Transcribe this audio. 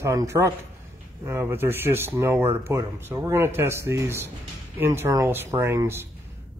Ton truck, but there's just nowhere to put them. So we're going to test these internal springs.